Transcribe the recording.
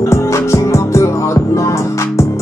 Почему ты одна?